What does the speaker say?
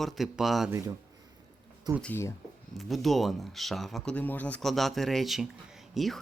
Корти паделю. Тут є вбудована шафа, куди можна складати речі. І